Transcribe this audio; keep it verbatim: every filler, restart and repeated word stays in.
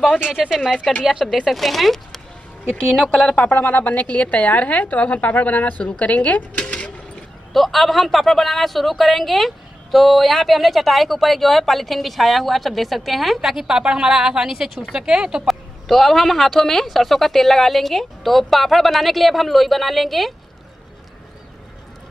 बहुत ही अच्छे से मैश कर दिया, आप सब देख सकते हैं। ये तीनों कलर पापड़ हमारा बनने के लिए तैयार है। तो अब हम पापड़ बनाना शुरू करेंगे। तो अब हम पापड़ बनाना शुरू करेंगे। तो यहाँ पे हमने चटाई के ऊपर एक जो है पॉलीथीन बिछाया हुआ है, आप सब देख सकते हैं, ताकि पापड़ हमारा आसानी से छूट सके। तो तो अब हम हाथों में सरसों का तेल लगा लेंगे। तो पापड़ बनाने के लिए अब हम लोई बना लेंगे।